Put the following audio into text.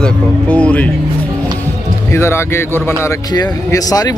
देखो पूरी इधर आगे एक और बना रखी है, ये सारी।